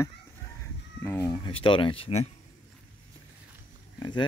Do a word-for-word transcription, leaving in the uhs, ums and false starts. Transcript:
No restaurante, né? Mas é.